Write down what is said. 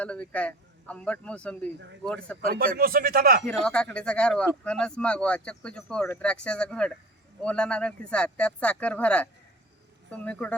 विकाय आंबट मोसंबी, गोड सफरचंद, आंबट मोसंबी, थांबा. हिरवा काकडीचा गारवा, फणस मागवा, चक्कूची फोड, द्राक्षाचा घड, ओला नारळ खिसा, त्यात साखर भरा. तुम्ही कुठं?